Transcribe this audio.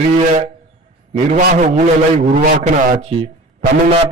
பெரிய நிர்வாக ஊழலை உருவாக்கின ஆட்சி. தமிழ்நாட்டு.